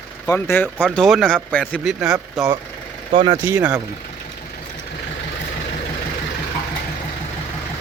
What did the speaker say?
Control นะครับ80 ลิตรนะครับ ต่อนาทีนะครับผม